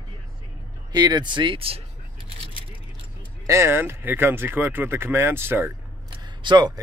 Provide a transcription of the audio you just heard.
Heated seats, and it comes equipped with the command start. So